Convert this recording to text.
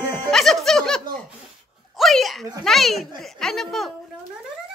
Ay, susunod. Uy, Nay, ano po?